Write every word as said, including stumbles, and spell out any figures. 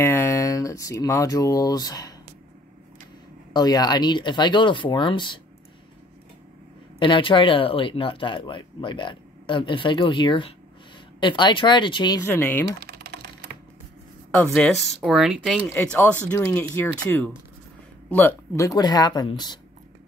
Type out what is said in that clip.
And let's see, modules. Oh yeah, I need, if I go to forms, and I try to, wait, not that, wait, my bad. Um, if I go here, if I try to change the name of this or anything, it's also doing it here too. Look, look what happens.